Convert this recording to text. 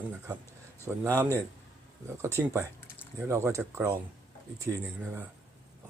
นะครับ ส่วนน้ำเนี่ย เราก็ทิ้งไป เดี๋ยวเราก็จะกรองอีกทีหนึ่งนะว่า